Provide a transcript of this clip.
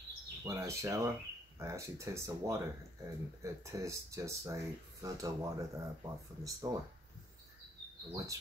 When I shower, I actually taste the water, and it tastes just like filtered water that I bought from the store, which